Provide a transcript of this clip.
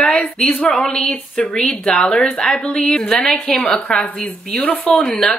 Guys, these were only $3, I believe. Then I came across these beautiful nut